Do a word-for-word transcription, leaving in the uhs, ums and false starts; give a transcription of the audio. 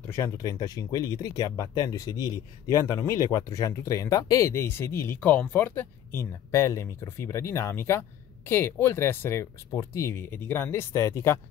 Quattrocentotrentacinque litri che abbattendo i sedili diventano millequattrocentotrenta, e dei sedili comfort in pelle microfibra dinamica che, oltre a essere sportivi e di grande estetica,